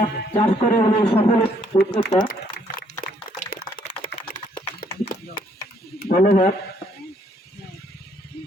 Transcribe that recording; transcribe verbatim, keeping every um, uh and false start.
চাষ করে উনি সফল উদ্যোক্তা। ধন্যবাদ।